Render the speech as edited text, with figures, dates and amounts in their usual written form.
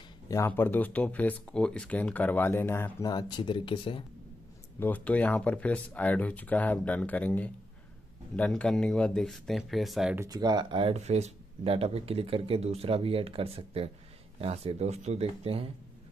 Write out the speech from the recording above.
यहाँ पर दोस्तों फेस को स्कैन करवा लेना है अपना अच्छी तरीके से। दोस्तों यहाँ पर फेस ऐड हो चुका है, अब डन करेंगे। डन करने के बाद देख सकते हैं फेस ऐड हो चुका है। Add face data पे क्लिक करके दूसरा भी ऐड कर सकते हैं यहाँ से। दोस्तों देखते हैं।